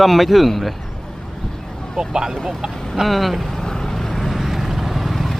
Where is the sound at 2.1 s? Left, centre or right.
Centre.